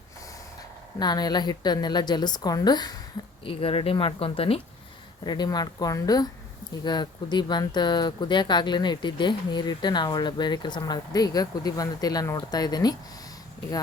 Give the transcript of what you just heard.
ನಾನು ಎಲ್ಲ ಹಿಟ್ಟನ್ನೆಲ್ಲ ಜಲಿಸ್ಕೊಂಡು ಈಗ ರೆಡಿ ಮಾಡ್ಕೊತೀನಿ. ರೆಡಿ ಮಾಡಿಕೊಂಡು ಈಗ ಕುದಿ ಬಂತ, ಕುದಿಯೋಕ್ಕಾಗ್ಲೇ ಇಟ್ಟಿದ್ದೆ ನೀರಿಟ್ಟು. ನಾವು ಒಳ್ಳೆ ಬೇರೆ ಕೆಲಸ ಮಾಡತ್ತಿದ್ದೆ. ಈಗ ಕುದಿ ಬಂದತಿಲ್ಲ ನೋಡ್ತಾ ಇದ್ದೀನಿ ಈಗ.